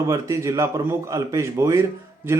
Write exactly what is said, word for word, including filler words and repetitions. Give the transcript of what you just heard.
भरती जिल्हा प्रमुख अल्पेश भोईर, जिल्हा.